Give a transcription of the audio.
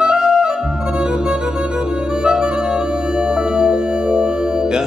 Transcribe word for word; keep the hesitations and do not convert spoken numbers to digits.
Ja.